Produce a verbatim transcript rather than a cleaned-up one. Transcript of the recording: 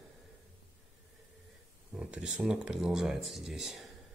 Вот рисунок продолжается здесь.